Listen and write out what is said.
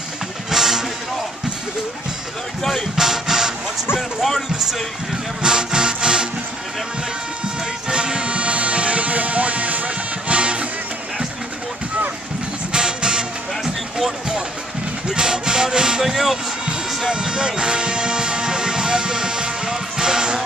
When you have to take it off. But let me tell you, once you've been a part of the city, it never leaves you. It never leaves you. It stays in you, and it'll be a part of you the rest of your life. And that's the important part. That's the important part. We talked about everything else this afternoon, so we don't have to spend a long